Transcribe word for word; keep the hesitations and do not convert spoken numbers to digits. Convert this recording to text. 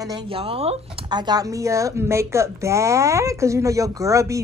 And then y'all, I got me a makeup bag because you know your girl be